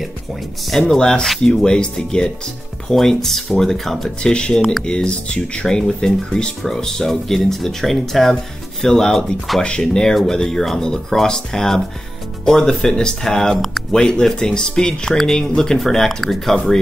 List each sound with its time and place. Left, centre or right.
0.7 s speech: centre
4.2 s speech: centre